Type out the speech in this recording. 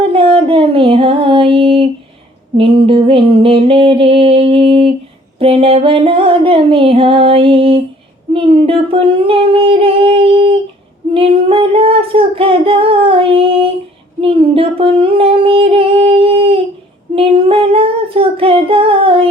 నాదమే హాయి, నిండు వెన్నెల రేయి ప్రణవనాదమే హాయి, నిండు పున్నమి రేయి నిర్మలా సుఖదాయి, నిండు పున్నమి రేయి నిర్మలా సుఖదాయి.